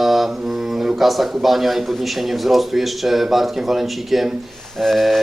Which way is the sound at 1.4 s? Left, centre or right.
Centre.